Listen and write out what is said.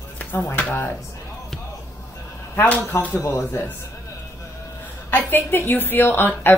Oh my God. How uncomfortable is this? I think that you feel on